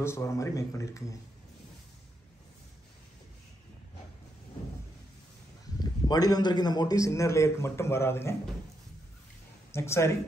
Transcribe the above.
வர மாதிரி மேக் பண்ணியிருக்குங்க. பாடியில் வந்திருக்க இந்த மோட்டிவ்ஸ் இன்னர் லேயருக்கு மட்டும் வராதுங்க. Next saree.